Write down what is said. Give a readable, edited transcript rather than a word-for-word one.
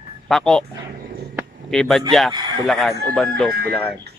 Paco. Kay Badya, Bulacan, Obando, Bulacan.